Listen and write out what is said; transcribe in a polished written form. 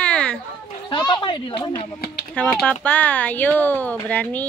Sama papa ya dilawan sama papa. Sama papa, ayo berani.